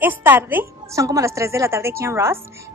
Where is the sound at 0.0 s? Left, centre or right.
Centre.